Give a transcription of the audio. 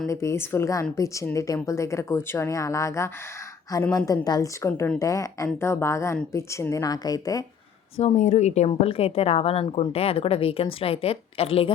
పీస్ఫుల్గా అనిపించింది. టెంపుల్ దగ్గర కూర్చొని అలాగా హనుమంతుని తలుచుకుంటుంటే ఎంతో బాగా అనిపించింది నాకైతే. సో మీరు ఈ టెంపుల్కి అయితే రావాలనుకుంటే అది కూడా వీకెండ్స్లో అయితే ఎర్లీగా.